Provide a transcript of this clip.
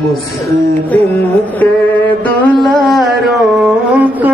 मुस्लिम के दुलारों को।